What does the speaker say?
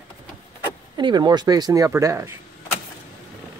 And even more space in the upper dash.